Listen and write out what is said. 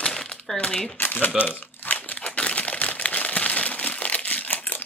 For a leaf. Yeah, it does.